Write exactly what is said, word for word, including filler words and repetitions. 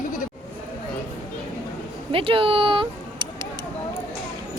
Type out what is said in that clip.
বেটু।